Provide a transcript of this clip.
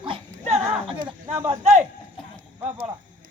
இதானா? நான் பார்த்தேன். வா போலாம்.